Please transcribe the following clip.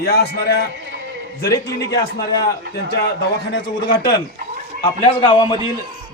या असणाऱ्या जरे क्लिनिक या असणाऱ्या त्यांच्या दवाखान्याचं उद्घाटन आपल्याच गावामधील.